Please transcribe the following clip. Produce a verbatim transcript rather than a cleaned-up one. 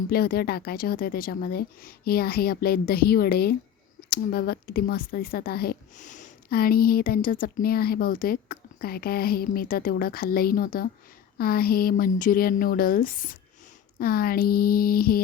संपले होते, टाकायचे होते त्याच्यामध्ये. हे आहे आपले दही वडे, बाबा किती मस्त दिसत आहे. आणि हे त्यांच्या चटणी आहे बहुतेक, काय काय आहे मी तर तेवढं खाल्लंही नव्हतं. आहे मंचुरियन नूडल्स आणि हे.